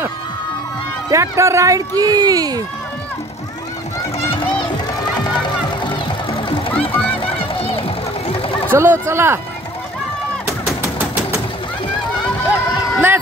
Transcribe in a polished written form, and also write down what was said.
Tractor ride की. चलो चला.